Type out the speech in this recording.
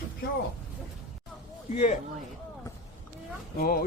펴. 뒤에.